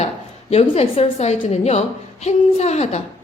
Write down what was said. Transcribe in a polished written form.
여기서 exercise는요, 행사하다.